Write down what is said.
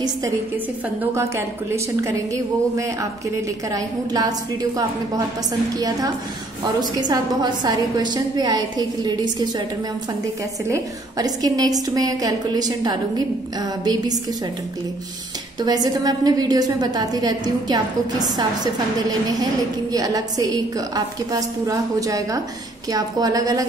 किस तरीके से फंदों का कैलकुलेशन करेंगे वो मैं आपके लिए लेकर आई हूँ। लास्ट वीडियो को आपने बहुत पसंद किया था और उसके साथ बहुत सारे क्वेश्चन भी आए थे कि लेडीज़ के स्वेटर में हम फंदे कैसे लें, और इसके नेक्स्ट मैं कैलकुलेशन डालूंगी बेबीज़ के स्वेटर के लिए। तो वैसे तो मैं अपने वीडियोस में बताती रहती हूँ कि आपको किस हिसाब से फंदे लेने हैं, लेकिन ये अलग से एक आपके पास पूरा हो जाएगा कि आपको अलग अलग।